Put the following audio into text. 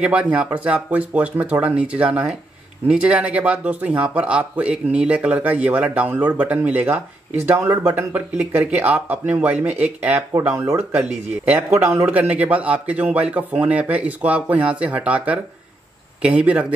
के बाद यहाँ पर से आपको इस पोस्ट में थोड़ा नीचे जाना है। नीचे जाने के बाद दोस्तों यहाँ पर आपको एक नीले कलर का ये वाला डाउनलोड बटन मिलेगा। इस डाउनलोड बटन पर क्लिक करके आप अपने मोबाइल में एक ऐप को डाउनलोड कर लीजिए। ऐप को डाउनलोड करने के बाद आपके जो मोबाइल का फ़ोन ऐप है इसको आपको यहाँ से हटाकर कहीं भी रख।